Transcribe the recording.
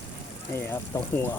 นี่ครับเต้าหู้